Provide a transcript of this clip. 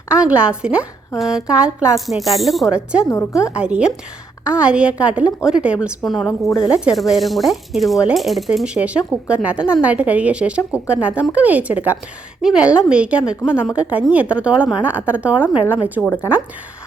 ആ ഗ്ലാസ്സിന് കാൽ ഗ്ലാസ്സിനേക്കാട്ടിലും കുറച്ച് നുറുക്ക് അരിയും ആ അരിയെക്കാട്ടിലും 1 ടേബിൾ സ്പൂണോളം കൂടുതൽ ചെറുപയറും കൂടെ ഇതുപോലെ എടുത്തതിന് ശേഷം കുക്കറിനകത്ത് നന്നായിട്ട് കഴുകിയ ശേഷം കുക്കറിനകത്ത് നമുക്ക് വേവിച്ചെടുക്കാം. ഇനി വെള്ളം വേവിക്കാൻ വെക്കുമ്പോൾ നമുക്ക് കഞ്ഞി എത്രത്തോളമാണ് അത്രത്തോളം വെള്ളം വെച്ച് കൊടുക്കണം.